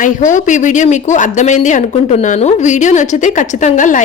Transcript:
I hope ఈ video మీకు అర్థమైంది అనుకుంటున్నాను. వీడియో నచ్చితే ఖచ్చితంగా లైక్.